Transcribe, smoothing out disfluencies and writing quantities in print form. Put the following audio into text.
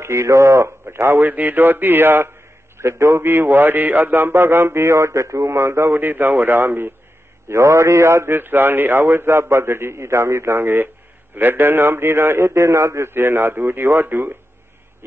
Khīlo paṭhaviṃ sito siyā, catubbhi vātebhi asampakampiyo, tathūpamaṃ sappurisaṃ vadāmi, yo ariyasaccāni avecca passati, idampi saṅghe ratanaṃ paṇītaṃ, etena saccena suvatthi hotu.